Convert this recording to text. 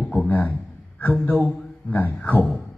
Của Ngài, không đâu Ngài khổ.